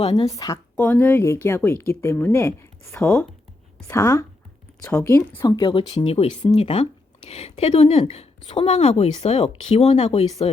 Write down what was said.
하는 사건을 얘기하고 있기 때문에 서사적인 성격을 지니고 있습니다. 태도는 소망하고 있어요. 기원하고 있어요.